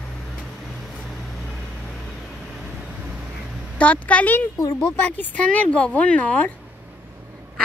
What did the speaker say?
তৎকালীন পূর্ব পাকিস্তানের গভর্নর।